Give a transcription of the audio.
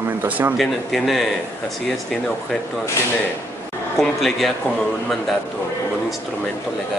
Tiene, así es, tiene objeto, cumple ya como un mandato, como un instrumento legal.